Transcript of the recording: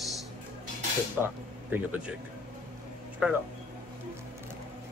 Petak thingamajig. Try it out.